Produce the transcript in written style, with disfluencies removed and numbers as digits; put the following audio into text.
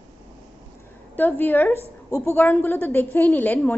তো ভিউয়ার্স, উপকরণগুলো তো দেখেই নিলেন।